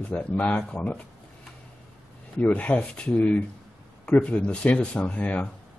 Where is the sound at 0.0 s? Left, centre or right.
Left.